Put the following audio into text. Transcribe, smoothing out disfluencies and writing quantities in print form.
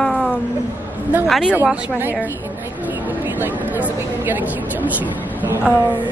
No, I need to wash my hair. Nike would be like the place that we can get a cute jumpsuit. Oh.